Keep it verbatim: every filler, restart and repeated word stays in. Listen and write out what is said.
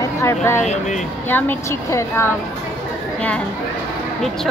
Our belly. Yummy. Yummy chicken. Um, yan. Lechon.